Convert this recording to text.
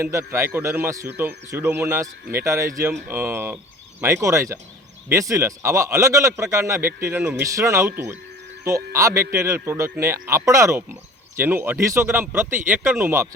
અંદર trichoderma, Pseudomonas, મેટારાઇઝિયમ, mycorrhiza, bacillus આવા અલગ અલગ પ્રકારના બેક્ટેરિયાનું મિશ્રણ આવતું હોય તો આ બેક્ટેરિયલ પ્રોડક્ટને આપણા રોપમાં, જેનું 250 ગ્રામ પ્રતિ એકરનું માપ છે.